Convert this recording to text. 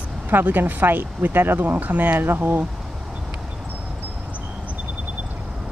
Probably going to fight with that other one coming out of the hole.